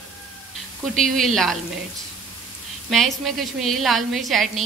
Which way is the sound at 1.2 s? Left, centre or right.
Centre.